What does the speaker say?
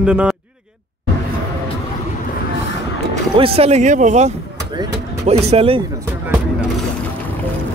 What are you selling here, brother? What are you selling? Peanuts.